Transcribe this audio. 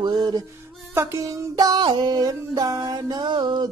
Would fucking die, and I know.